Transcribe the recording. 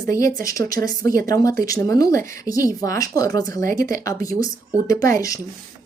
Здається, що через своє травматичне минуле їй важко розгледіти аб'юз у теперішньому.